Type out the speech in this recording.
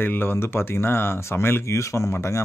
வந்து பார்த்தீங்கன்னா சமையலுக்கு யூஸ் பண்ண மாட்டாங்க.